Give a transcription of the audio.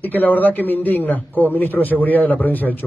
Y que la verdad que me indigna como ministro de Seguridad de la provincia del Chubut.